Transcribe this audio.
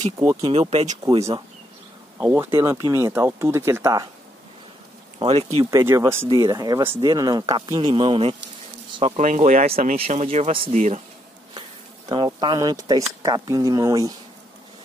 Ficou aqui meu pé de coisa, ó. Ó o hortelã-pimenta, a altura que ele tá. Olha aqui o pé de erva-cidreira. Erva-cidreira não, capim-limão, né? Só que lá em Goiás também chama de erva-cidreira. Então, olha o tamanho que tá esse capim-limão aí.